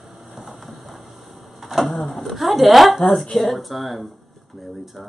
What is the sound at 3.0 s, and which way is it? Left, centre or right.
Speech, centre.